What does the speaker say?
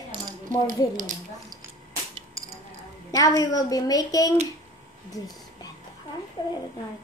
More videos. Now we will be making this.